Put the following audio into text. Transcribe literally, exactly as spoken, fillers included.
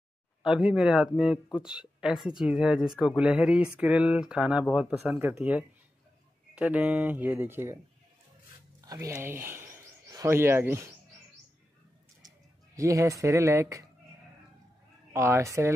अभी मेरे हाथ में कुछ ऐसी चीज़ है जिसको गुलहरी स्क्विरल खाना बहुत पसंद करती है। चलें, ये देखिएगा, अभी आएगी और ये आ गई। ये है सेरेलैक और सेरेलैक।